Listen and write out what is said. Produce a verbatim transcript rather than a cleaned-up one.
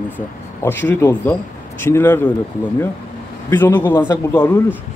Mesela aşırı dozda. Çinliler de öyle kullanıyor. Biz onu kullansak burada arı ölür.